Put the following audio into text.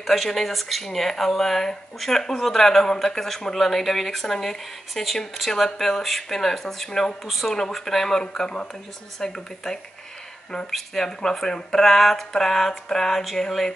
Vytažený ze skříně, ale už od rána ho mám také zašmodlaný. Davidek se na mě s něčím přilepil špinavým, snad se špinavou pusou nebo špinavýma rukama, takže jsem zase jak dobytek. No prostě já bych mohla furt jenom prát, prát, prát, žehlit.